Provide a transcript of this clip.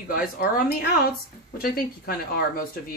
You guys are on the outs, which I think you kind of are, most of you.